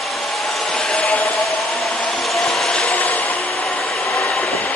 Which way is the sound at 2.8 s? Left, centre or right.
Left.